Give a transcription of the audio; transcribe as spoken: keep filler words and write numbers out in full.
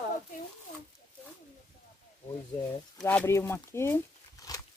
Pois é. Já abri uma aqui.